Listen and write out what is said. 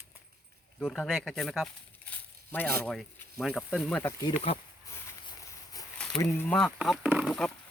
โดนครั้งแรกเข้าใจไหมครับ ไม่อร่อยเหมือนกับต้นเมื่อตะกี้ดูครับ ฟินมากครับดูครับ